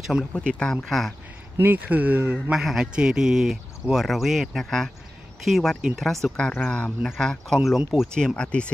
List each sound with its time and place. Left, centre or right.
0.3 s speech: centre
1.6 s speech: right
2.5 s a man's voice: centre
6.3 s speech: centre
7.2 s speech: centre
7.6 s a man's voice: centre
8.1 s speech: centre